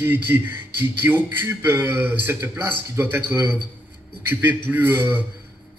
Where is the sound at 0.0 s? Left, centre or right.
Right.